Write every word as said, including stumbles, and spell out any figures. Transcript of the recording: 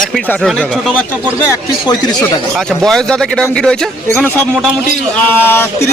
এক পিস আঠারোশো টাকা। মানে ছোট বাচ্চা পড়বে এক পিস পঁয়ত্রিশশো টাকা। আচ্ছা, বয়স দাদা কিরকম কি রয়েছে? এখানে সব মোটামুটি তিরিশ।